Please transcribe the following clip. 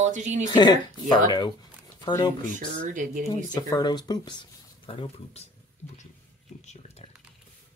Did you get a new sticker? Fardo. Fardo poops. Sure did get a new sticker. It's the Fardo's poops. Fardo poops. Right there.